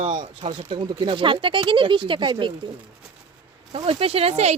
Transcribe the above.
7.5 টাকার মতো কেনা পড়ে। 7 টাকায় কিনে 20 টাকায় বিক্রি। ওই পাশের আছে।